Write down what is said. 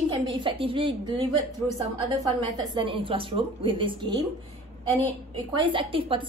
Can be effectively delivered through some other fun methods than in classroom with this game, and it requires active participation.